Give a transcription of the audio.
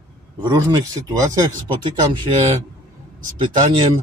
W różnych sytuacjach spotykam się z pytaniem,